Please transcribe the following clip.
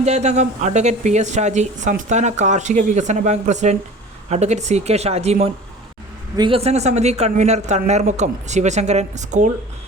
പഞ്ചായത്ത് അംഗം advocate PS Shaji, സംസ്ഥാന കാർഷിക വികസന bank president advocate CK Shajimon, വികസന സമിതി കൺവീനർ തണ്ണീർമുക്കം ശിവശങ്കരൻ, സ്കൂൾ